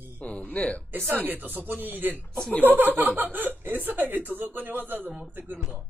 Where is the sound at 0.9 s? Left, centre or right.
Right.